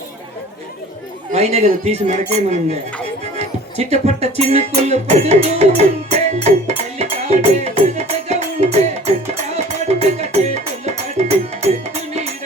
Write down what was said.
పైన కదా తీసి మెడకేమనుంది. చిట్టపట్ట చిన్న కుళ్ళు పడుతూ ఉంటే, చెల్లికాడే సగసగ ఉంటే, పట్టగా చేతులు పట్టి చెట్టు నీడ.